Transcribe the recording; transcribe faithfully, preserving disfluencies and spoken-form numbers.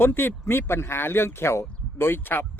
คนที่มีปัญหาเรื่องแข้วโดยเฉ